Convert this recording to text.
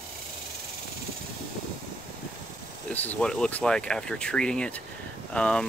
This is what it looks like after treating it.